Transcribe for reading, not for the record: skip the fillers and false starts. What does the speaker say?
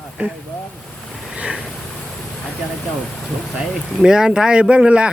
อาจารย์เจ้าสงสัย แม่น ถ่ายเบิ่งนั่นล่ะ